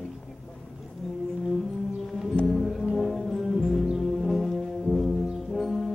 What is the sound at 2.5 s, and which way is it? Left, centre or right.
Music, centre.